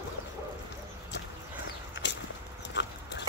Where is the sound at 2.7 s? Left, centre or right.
Left.